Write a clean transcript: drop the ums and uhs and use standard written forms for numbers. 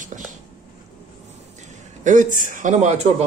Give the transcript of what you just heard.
Evet, hanım ağa çorbam.